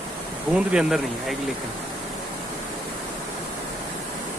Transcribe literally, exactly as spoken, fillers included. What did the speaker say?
बूंद भी अंदर नहीं आएगी। लेकिन।